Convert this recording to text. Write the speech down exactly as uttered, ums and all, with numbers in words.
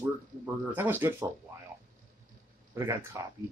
Burger. That was good for a while, but it got copied.